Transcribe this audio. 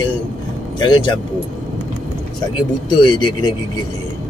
Jangan campur. Sakit buta je dia kena gigit ni.